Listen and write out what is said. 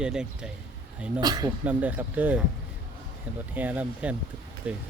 ยร์แรงใจให้น้องฟุกนำเด้อครับเด้อ ให้รถแห่ลำแพนตึก